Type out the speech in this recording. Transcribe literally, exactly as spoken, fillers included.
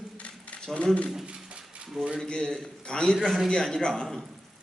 저는 뭘 이렇게 강의를 하는 게 아니라.